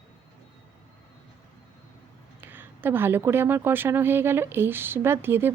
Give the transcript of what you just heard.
তা ভালো করে আমার কষানো হয়ে গেল। এইবার দিয়ে দেব।